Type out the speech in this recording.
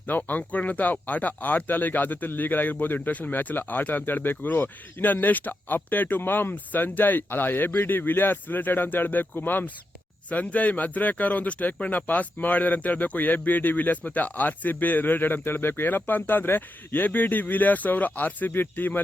ನಾವು ಅನ್ಕೊಂಡಂತ ಆಟ ಆಡ್ತಾ ಇಲ್ಲ. ಈಗ ಆದ್ಯತೆ ಲೀಗ್ ಆಗಿರ್ಬೋದು, ಇಂಟರ್ನ್ಯಾಷನಲ್ ಮ್ಯಾಚ್ ಎಲ್ಲ ಆಡ್ತಾ ಅಂತ ಹೇಳ್ಬೇಕು ಗುರು. ಇನ್ನು next update ma'am, Sanjay ಅಲ್ಲ, AB de Villiers related ಅಂತ ಹೇಳ್ಬೇಕು ಮಾಮ್ಸ್. ಸಂಜಯ್ ಮಂಜ್ರೇಕರ್ ಒಂದು ಸ್ಟೇಟ್ಮೆಂಟ್ ನ ಪಾಸ್ ಮಾಡಿದಾರೆ ಅಂತ ಹೇಳ್ಬೇಕು AB de Villiers ಮತ್ತೆ RCB related ಅಂತ ಹೇಳ್ಬೇಕು. ಏನಪ್ಪಾ ಅಂತ ಅಂದ್ರೆ, AB de Villiers ಅವರು RCB team.